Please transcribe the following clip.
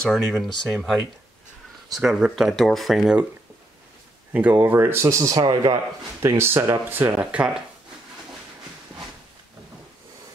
Aren't even the same height. So I got to rip that door frame out and go over it. So this is how I got things set up to cut.